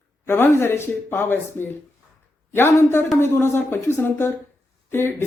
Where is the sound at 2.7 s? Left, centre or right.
Left.